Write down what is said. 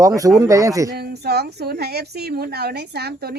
20 ไปจังซี่ 120 ให้ FC หมุนเอาในสามตัว